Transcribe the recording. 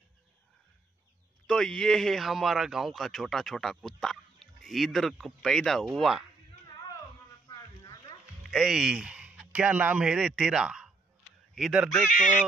तो ये है हमारा गांव का छोटा छोटा कुत्ता, इधर को पैदा हुआ। ए, क्या नाम है रे तेरा? इधर देखो।